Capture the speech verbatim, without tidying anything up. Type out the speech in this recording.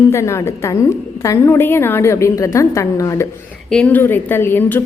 இந்த நாடு, தன் தன்னுடைய நாடு அப்படின்றது தான் தன் நாடு. என்றுரைத்தல் என்று.